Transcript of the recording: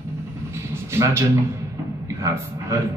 Imagine you have a herd of